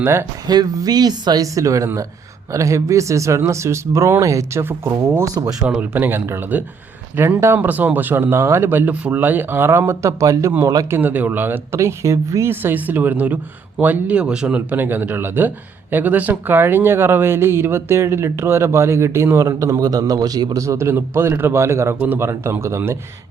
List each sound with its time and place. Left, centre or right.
0.0 s speech: right
0.4 s speech: right
5.6 s speech: centre; by 10.5 s right
10.9 s speech: right
12.5 s speech: right